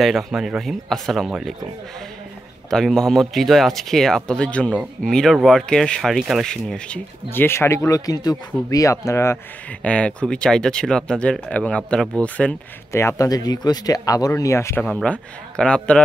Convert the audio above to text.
রহমান রহিম, আসসালামু আলাইকুম। তো আমি মোহাম্মদ হৃদয় আজকে আপনাদের জন্য মিরর ওয়ার্কের শাড়ি কালেকশন নিয়ে এসেছি, যে শাড়িগুলো কিন্তু খুবই আপনারা খুবই চাহিদা ছিল আপনাদের এবং আপনারা বলছেন, তাই আপনাদের রিকোয়েস্টে আবারও নিয়ে আসলাম আমরা। কারণ আপনারা